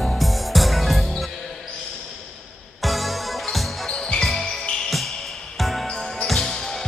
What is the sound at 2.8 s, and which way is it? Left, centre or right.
Music, centre.